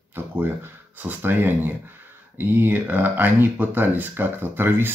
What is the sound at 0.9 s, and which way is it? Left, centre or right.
Speech, right.